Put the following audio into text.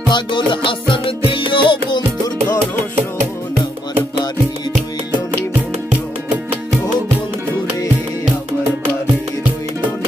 পাগল হাসান দিও বন্ধুর দর্শন, আমার বাড়ি রইল নিমন্ত্রণ। ও বন্ধুরে আমার বাড়ি রইল।